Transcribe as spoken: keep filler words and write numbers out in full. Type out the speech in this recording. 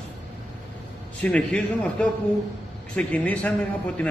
Συνεχίζουμε αυτό που ξεκινήσαμε από την